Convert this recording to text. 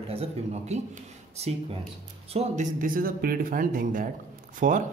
As a Fibonacci sequence. So this is a predefined thing that for